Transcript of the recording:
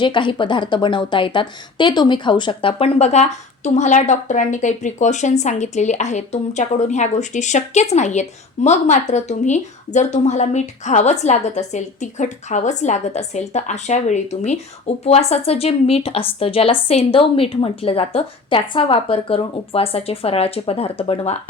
जे काही पदार्थ बनवता येतात ते तुम्ही खाऊ शकता. पण बघा, तुम्हाला डॉक्टरांनी काही प्रिकॉशन सांगितलेली आहेत, तुमच्याकडून ह्या गोष्टी शक्यच नाही आहेत, मग मात्र तुम्ही जर तुम्हाला मीठ खावंच लागत असेल, तिखट खावंच लागत असेल, तर अशा वेळी तुम्ही उपवासाचं जे मीठ असतं, ज्याला सेंदव मीठ म्हटलं जातं, त्याचा वापर करून उपवासाचे फराळाचे पदार्थ बनवा.